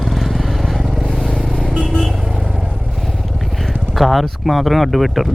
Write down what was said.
కార్స్కి మాత్రమే అడ్డు పెట్టారు.